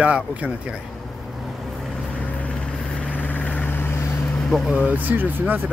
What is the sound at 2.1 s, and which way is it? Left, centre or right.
Vehicle, centre.